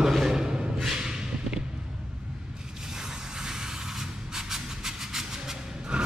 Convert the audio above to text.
करते हैं।